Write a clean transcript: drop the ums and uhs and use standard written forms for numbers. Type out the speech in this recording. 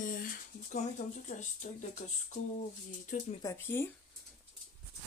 Où on met comme tout le stock de Costco, puis tous mes papiers.